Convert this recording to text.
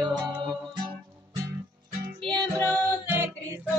Miembros de Cristo.